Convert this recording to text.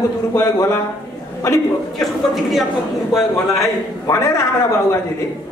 दुरुपयोग होला, अनि त्यसको प्रतिक्रियात्मक दुरुपयोग होला है भनेर हाम्रा बाबुबाजेले।